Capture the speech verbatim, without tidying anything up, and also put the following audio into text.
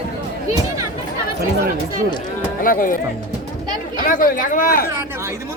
వీడియోని అందరూ కవర్ చేసి ఒకసారి. అన్నా కొంచెం. దానికి అన్నా కొంచెం లేకవా.